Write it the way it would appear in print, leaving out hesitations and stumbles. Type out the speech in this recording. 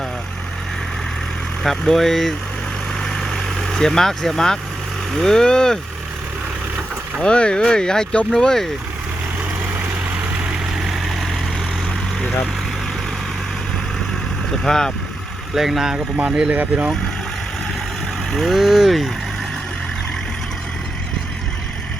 ขับโดยเสี่ยมาร์ค เสี่ยมาร์ค เอ้ย เฮ้ย เฮ้ย อย่าให้จมนะเว้ย นี่ครับ สภาพแปลงนาก็ประมาณนี้เลยครับพี่น้อง เฮ้ย